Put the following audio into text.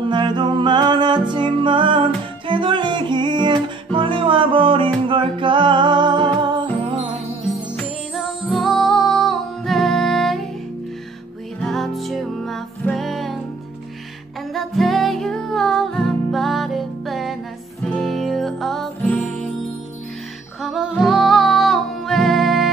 날도 많았지만 되돌리기엔 멀리 와버린 걸까. It's been a long day without you, my friend. And I'll tell you all about it when I see you again. Come a long way.